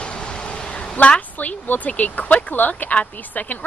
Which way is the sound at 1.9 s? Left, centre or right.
Left.